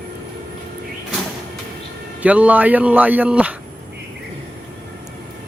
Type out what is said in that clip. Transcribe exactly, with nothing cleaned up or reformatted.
Yalla yalla yalla.